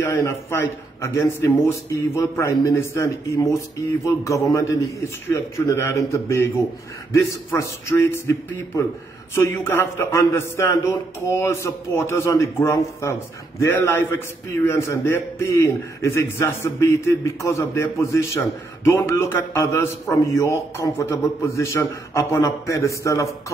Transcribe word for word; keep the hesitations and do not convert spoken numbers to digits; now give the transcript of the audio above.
Are in a fight against the most evil prime minister and the most evil government in the history of Trinidad and Tobago. This frustrates the people. So you have to understand, don't call supporters on the ground thugs. Their life experience and their pain is exacerbated because of their position. Don't look at others from your comfortable position up on a pedestal of